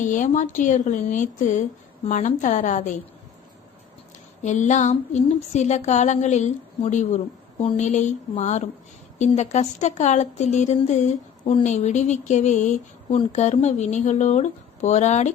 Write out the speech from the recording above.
ஏமாற்றியவர்களை நினைத்து மனம் தளராதே. எல்லாம் இன்னும் சில காலங்களில் முடிவுறும். உன் நிலை மாறும். இந்த கஷ்ட காலத்திலிருந்து உன்னை விடுவிக்கவே உன் கர்ம வினைகளோடு போராடி.